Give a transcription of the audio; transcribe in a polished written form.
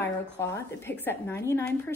Envirocloth. It picks up 99%